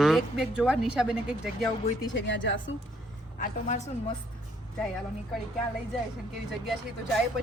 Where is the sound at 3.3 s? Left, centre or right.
Left.